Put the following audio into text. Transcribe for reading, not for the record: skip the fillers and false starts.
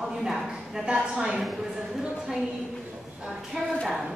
Mumac. And at that time, it was a little tiny caravan.